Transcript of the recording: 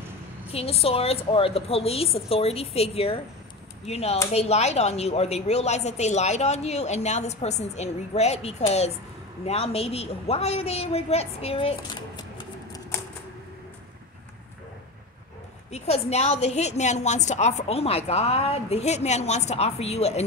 King of Swords or the police authority figure, you know, they lied on you, or they realized that they lied on you, and now this person's in regret because now maybe, why are they in regret, Spirit? Because now the hitman wants to offer, oh my God, the hitman wants to offer you a